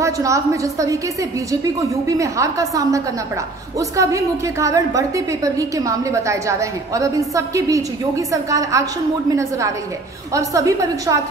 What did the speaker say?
चुनाव में जिस तरीके से बीजेपी को यूपी में हार का सामना करना पड़ा, उसका भी मुख्य कारण बढ़ते पेपर लीक के मामले बताए जा रहे हैं। और अब इन सबके बीच योगी सरकार एक्शन मोड में नजर आ रही है और सभी परीक्षार्थियों।